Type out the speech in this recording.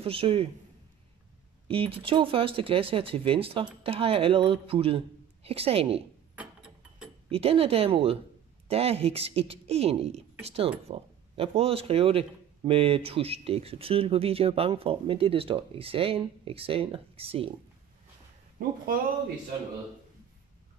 Forsøg. I de to første glas her til venstre, der har jeg allerede puttet hexan i. I den her derimod, der er hex 1 i stedet for. Jeg prøvede at skrive det med tusch, det er ikke så tydeligt på video, jeg er bange for, men det står hexan, hexan og hexen. Nu prøver vi så noget.